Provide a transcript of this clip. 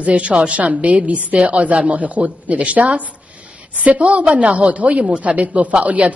چهارشنبه 20 آذر ماه خود نوشته است: سپاه و نهادهای مرتبط با فعالیت.